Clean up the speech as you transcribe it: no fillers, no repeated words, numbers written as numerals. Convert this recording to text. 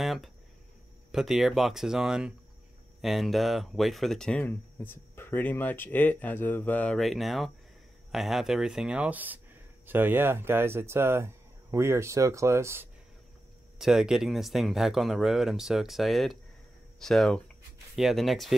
Put the airboxes on, and wait for the tune. That's pretty much it as of right now. I have everything else. So yeah, guys, it's we are so close to getting this thing back on the road. I'm so excited. So yeah, the next video.